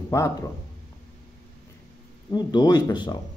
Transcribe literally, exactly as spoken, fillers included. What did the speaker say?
quatro, ó. O dois, pessoal,